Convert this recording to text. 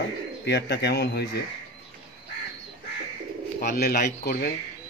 পেয়ারটা কেমন হয়েছে পারলে লাইক করবেন।